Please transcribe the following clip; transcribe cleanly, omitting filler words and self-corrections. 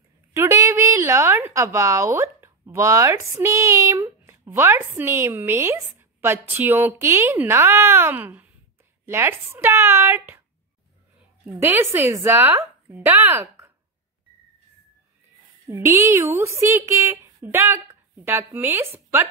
Today we learn about birds name. Birds name means पक्षियों के नाम। Let's start. This is a duck. D-U-C-K, duck. Duck means.